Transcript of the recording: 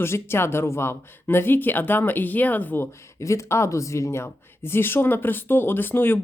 Життя дарував, навіки Адама і Єву від аду звільняв, зійшов на престол одесную.